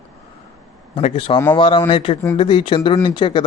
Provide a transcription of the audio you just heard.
మనకి సోమవారం అనేటటువంటిది చంద్రుడి నుంచే కదా.